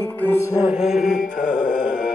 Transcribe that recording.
एक शहर था।